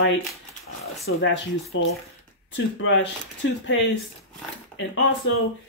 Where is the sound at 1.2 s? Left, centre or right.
Left.